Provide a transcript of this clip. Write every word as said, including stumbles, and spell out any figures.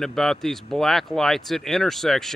About these black lights at intersections.